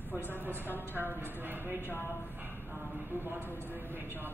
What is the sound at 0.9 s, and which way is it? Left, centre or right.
Speech, right.